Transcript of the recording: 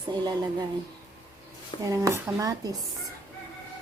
Na ilalagay. Yan ang kamatis.